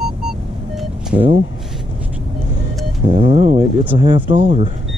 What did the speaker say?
Well, I don't know, maybe it's a half dollar.